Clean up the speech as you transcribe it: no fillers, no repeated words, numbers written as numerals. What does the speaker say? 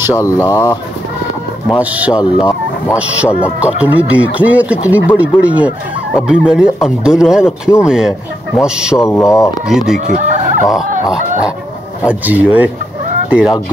माशाअल्लाह माशाअल्लाह माशाअल्लाह, गर्दनें देख रहे हैं कितनी बड़ी बड़ी हैं। अभी मैंने अंदर है रखे हुए हैं माशाअल्लाह। ये देखिए, आ आ आ अजी ओए तेरा।